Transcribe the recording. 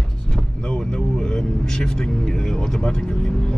No shifting automatically.